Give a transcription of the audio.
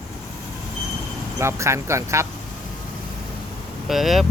รอบคันก่อนครับ เปิ๊บ